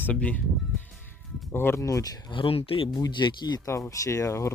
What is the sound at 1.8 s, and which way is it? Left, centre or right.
Speech, left.